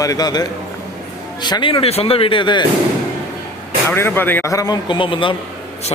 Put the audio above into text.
மாதிரி தான் அது. சனியினுடைய சொந்த வீடு எது அப்படின்னு பார்த்தீங்கன்னா மகரமும் கும்பமும் தான்.